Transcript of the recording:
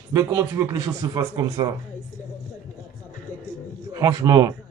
Mais comment tu veux que les choses se fassent comme ça? Franchement.